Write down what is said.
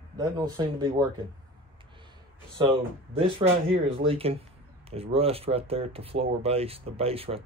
That don't seem to be working. So this right here is leaking. There's rust right there at the floor base, the base right